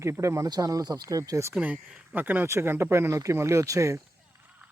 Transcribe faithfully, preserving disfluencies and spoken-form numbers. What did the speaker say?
ఇప్పుడే మన ఛానల్ని సబ్స్క్రైబ్ చేసుకుని పక్కనే వచ్చే గంట పైన నొక్కి మళ్ళీ వచ్చే.